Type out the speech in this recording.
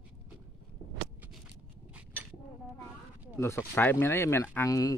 នៅស្រុកស្រែមានអីមានអាំង។